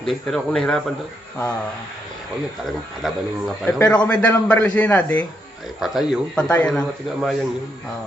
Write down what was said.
Hindi, pero ako nahirapan daw. Ah. Ako yun, talagang palaban ng mga panahon. Eh, pero kung may dalang baril si Nade, Ay, patay yun. Patay, ano? Mga taga-amayang yun.